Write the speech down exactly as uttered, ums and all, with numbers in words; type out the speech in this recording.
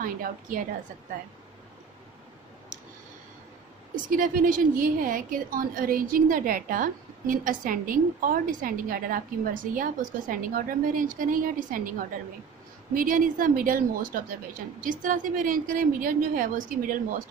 Find out किया जा सकता है। इसकी डेफिनेशन ये है कि on arranging the data in ascending or descending order, आपकी मर्ज़ी है आप उसको असेंडिंग ऑर्डर में अरेंज करें या डिसेंडिंग ऑर्डर में। Median is the middle most observation. जिस तरह से भी अरेंज करें, मीडियन जो है वो उसकी मिडल मोस्ट।